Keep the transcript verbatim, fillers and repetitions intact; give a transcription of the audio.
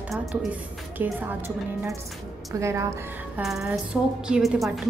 था। तो इसके साथ जो मैंने नट्स वगैरह सोक किए हुए थे वाटर।